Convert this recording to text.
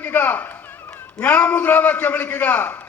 ഞാൻ മുദ്രാവാക്യം വിളിക്കുക.